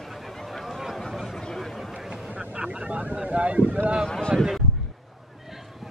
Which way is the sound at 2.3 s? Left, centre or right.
Right.